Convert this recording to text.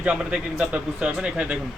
জামাটা দেখে কিন্তু আপনারা বুঝতে পারবেন। এখানে দেখুন।